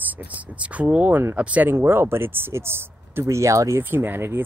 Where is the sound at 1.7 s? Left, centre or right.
Right.